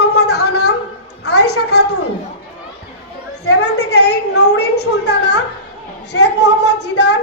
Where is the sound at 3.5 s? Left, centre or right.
Left.